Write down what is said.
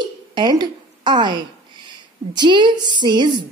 and I. J says.